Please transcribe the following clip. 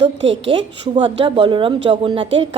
থেকে সুভদ্রা, বলরাম, জগন্নাথের।